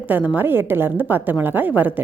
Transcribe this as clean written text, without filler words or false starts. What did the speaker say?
தகுந்த மாதிரி 8லேருந்து 10 மிளகாய் வறுத்து.